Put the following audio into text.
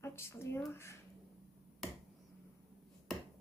Açılıyor.